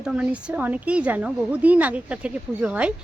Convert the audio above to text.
তোমরা নিশ্চয়ই অনেকেই জানো, বহুদিন আগেকার থেকে পুজো হয়।